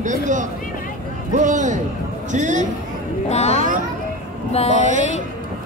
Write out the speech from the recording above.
Đếm ngược 10, 9, 8, 7.